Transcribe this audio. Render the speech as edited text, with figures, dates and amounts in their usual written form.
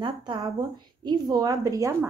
Na tábua e vou abrir a massa.